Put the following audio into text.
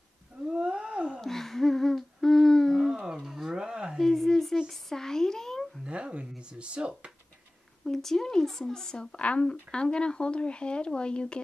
Wow. All right. Is this exciting? Now we need some soap. We do need some soap. I'm gonna hold her head while you get